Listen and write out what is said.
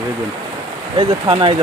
এই যে থানা, এই যে।